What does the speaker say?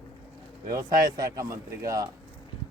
వ్యవసాయ శాఖ మంత్రిగా.